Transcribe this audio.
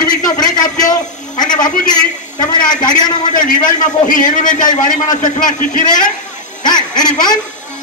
મિનિટનો બ્રેક આપજો. અને બાપુજી, તમારે આ જાડિયાના માટે વિવાહમાં પોહી હેરું રે જાય વાડીમાં ચકલા શીખી રે. રેડી, 1.